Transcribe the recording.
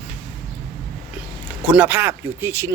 คุณภาพอยู่ที่ชิ้น